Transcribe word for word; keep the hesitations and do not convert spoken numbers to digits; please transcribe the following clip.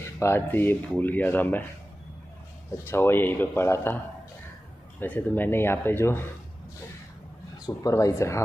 बात ये भूल गया था मैं, अच्छा हुआ यहीं पे पड़ा था। वैसे तो मैंने यहाँ पे जो सुपरवाइज़र, हाँ।